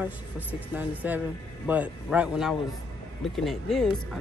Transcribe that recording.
For $6.97. But right when I was looking at this, I